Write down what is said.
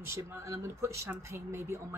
Shimmer, and I'm going to put Champagne maybe on my